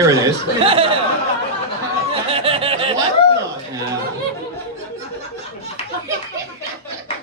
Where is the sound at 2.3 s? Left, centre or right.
Centre.